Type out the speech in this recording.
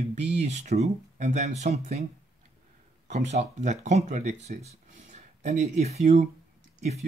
B is true, and then something comes up that contradicts this. And if you